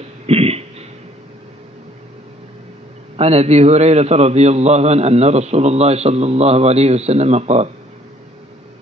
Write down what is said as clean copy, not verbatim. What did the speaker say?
An Ebi Hureyre radıyallahu anh enne Resulullah sallallahu aleyhi ve sellem kal.